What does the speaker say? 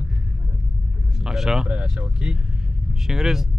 Așa. Prea așa, ok. Și în rest,